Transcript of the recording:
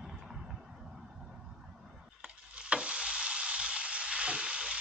(no speech)